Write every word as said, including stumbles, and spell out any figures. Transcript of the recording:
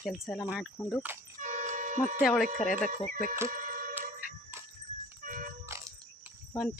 ಕೆಲಸ ಎಲ್ಲ ಮಾಡಿಕೊಂಡು ಮತ್ತೆ ಅವಳಿಗೆ ಕರೆಯೋದಕ್ಕೆ ಹೋಗಬೇಕು. ಒಂದು.